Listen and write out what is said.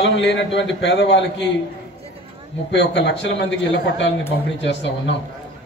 లేనటువంటి పేదవాళ్ళకి 31 లక్షల మందికి ఇళ్ల పట్టాలని పంపిణీ చేస్తూ ఉన్నాం.